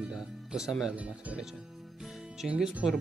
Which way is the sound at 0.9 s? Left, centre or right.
Right.